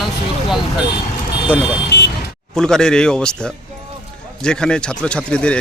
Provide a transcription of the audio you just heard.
সুমিত কুমার মুখার্জি। ধন্যবাদ। পুলকারের এই অবস্থা, যেখানে ছাত্রছাত্রীদের।